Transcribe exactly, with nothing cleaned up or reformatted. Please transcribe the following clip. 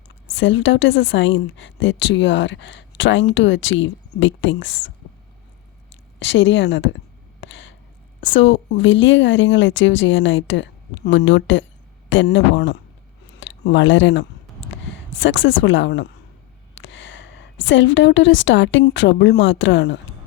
Self doubt is a sign that you are trying to achieve big things. ശരിയാണത്. So വലിയ കാര്യങ്ങൾ achieve ചെയ്യാനായിട്ട് മുന്നോട്ട് തന്നെ പോകണം, വളരണം, സക്സസ്ഫുൾ ആവണം. സെൽഫ് ഡൗട്ട് ഒരു സ്റ്റാർട്ടിങ് ട്രബിൾ മാത്രമാണ്.